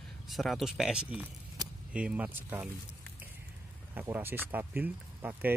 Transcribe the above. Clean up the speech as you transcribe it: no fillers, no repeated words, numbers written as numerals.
100 PSI, hemat sekali. Akurasi stabil pakai